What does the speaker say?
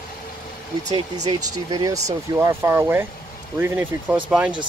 We take these HD videos, so if you are far away, or even if you're close by and just